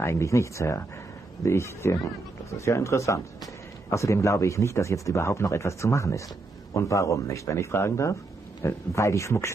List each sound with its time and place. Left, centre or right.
0.0 s speech: left